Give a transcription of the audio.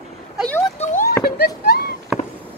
Ayun, doon! Ang ganda!